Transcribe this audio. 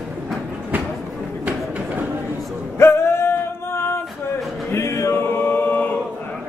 Emazweni.